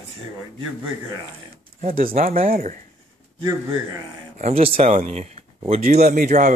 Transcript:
I tell you what, you're bigger than I am. That does not matter. You're bigger than I am. I'm just telling you. Would you let me drive?